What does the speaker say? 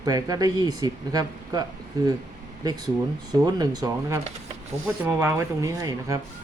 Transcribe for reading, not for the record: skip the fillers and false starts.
8 ก็ได้ 20 นะครับ ก็คือเลข 0 0 1 2 นะครับ ผมก็จะมาวางไว้ตรงนี้ให้นะครับ